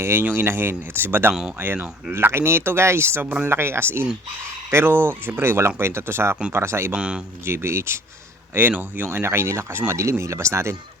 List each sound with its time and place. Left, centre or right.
0.0 s speech: right
6.9 s speech: centre
7.4 s speech: right
8.5 s speech: right